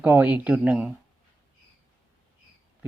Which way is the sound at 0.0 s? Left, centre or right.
Centre.